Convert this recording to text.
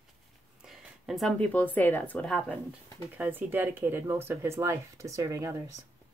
And some people say that's what happened, because he dedicated most of his life to serving others.